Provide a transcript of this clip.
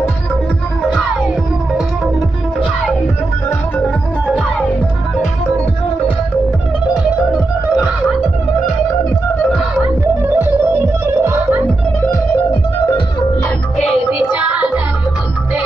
लक्खे दी चादर उत्ते।